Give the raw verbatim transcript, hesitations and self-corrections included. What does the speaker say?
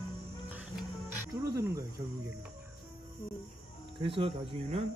줄어드는 거야, 결국에는. 음. 그래서 나중에는.